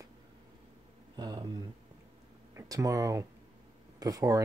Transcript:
Tomorrow, before